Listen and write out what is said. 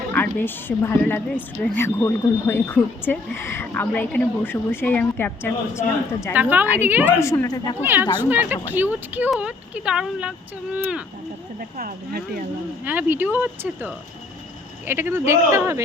আর বেশ ভালো লাগে, স্টুডেন্টরা গোল গোল হয়ে ঘুরছে। আমরা এখানে বসে বসেই আমি ক্যাপচার করছিলাম। তো যাই হোক, আর এই সোনাটা দেখো কি দারুণ কথা বলে। কিউট কিউট, কি দারুণ লাগছে। দেখো। হ্যাঁ, ভিডিও হচ্ছে তো, এটা কিন্তু দেখতে হবে।